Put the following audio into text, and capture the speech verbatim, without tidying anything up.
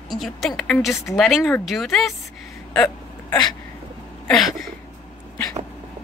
You think I'm just letting her do this? Uh, uh, uh.